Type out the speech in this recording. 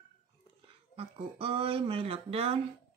Ako ay may lockdown.